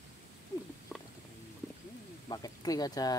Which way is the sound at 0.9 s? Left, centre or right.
Centre.